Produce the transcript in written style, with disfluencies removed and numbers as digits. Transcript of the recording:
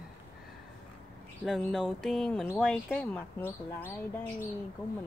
Lần đầu tiên mình quay cái mặt ngược lại đây của mình.